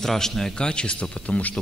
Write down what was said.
Страшное качество, потому что